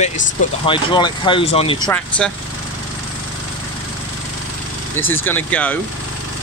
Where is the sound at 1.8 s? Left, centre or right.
Centre.